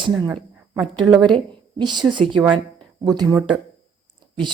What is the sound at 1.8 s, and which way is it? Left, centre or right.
Speech, centre.